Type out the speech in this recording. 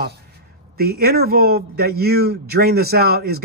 The interval that you drain this out is